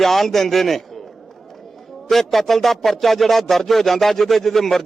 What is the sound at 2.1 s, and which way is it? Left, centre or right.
Speech, centre.